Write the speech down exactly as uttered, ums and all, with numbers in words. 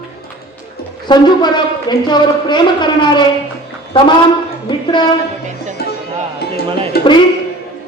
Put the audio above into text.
संजू परब यांच्यावर प्रेम करणारे तमाम मित्र, प्रीत.